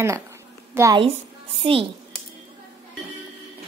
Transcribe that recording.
Guys, see.